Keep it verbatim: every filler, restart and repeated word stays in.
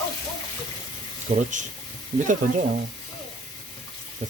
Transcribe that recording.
그렇지. 밑에 던져. 어. 됐어.